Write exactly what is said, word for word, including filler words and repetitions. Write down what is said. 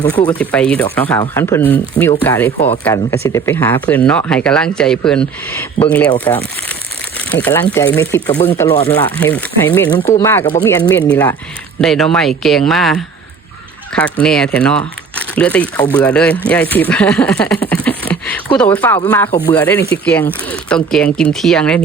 คุณครูก็สิไปอยู่ดอกเนาะค่ะคันเพิ่นมีโอกาสได้พ้อกันก็สิได้ไปหาเพิ่นเนาะให้กำลังใจเพิ่นเบิ่งแล้วก็ ให้กำลังใจแม่ทิพย์ก็เบิ่งตลอดล่ะให้ให้เม่นคุณครูมากก็บ่มีอันเม่นนี่ล่ะได้หน่อไม้แกงมา คักแน่แท้เนาะเหลือแต่เขาวเบื่อเลยยายทิพย์ ครูต้องไปเฝ้าไปมาเขาเบื่อได้นี่สิแกงต้องแกงกินเที่ยงได้.